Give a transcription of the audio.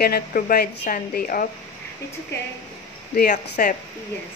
Cannot provide Sunday off. It's okay. Do you accept? Yes.